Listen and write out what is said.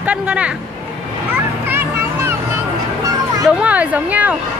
Cân con ạ. Đúng rồi, giống nhau.